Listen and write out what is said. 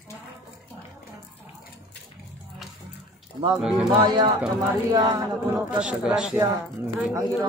Maghimaya ka Maria, napuno ka sa grasya, ang Ginoo.